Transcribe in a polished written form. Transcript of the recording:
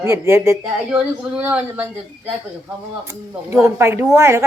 เนี่ยเดี๋ยว แต่อายุนี่กูไม่รู้นะว่ามันจะได้ไปกับเขาเพราะว่ามันบอกว่า โยนไปด้วยแล้วก็